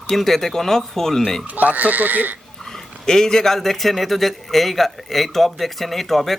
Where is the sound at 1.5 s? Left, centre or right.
Right.